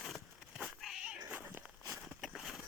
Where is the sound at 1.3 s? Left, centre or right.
Right.